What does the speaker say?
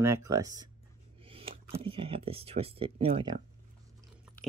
Necklace. I think I have this twisted. No, I don't.